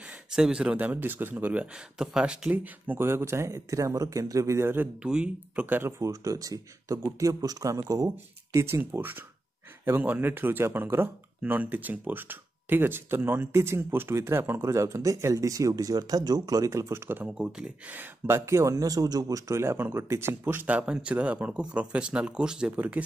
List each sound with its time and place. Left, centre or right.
0.3 s speech: centre
2.5 s speech: right
5.0 s speech: centre
5.7 s speech: right
8.5 s speech: right
17.3 s speech: centre